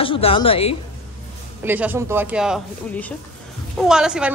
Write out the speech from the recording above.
Ajudando aí. Ele já juntou aqui o lixo. O Wallace vai.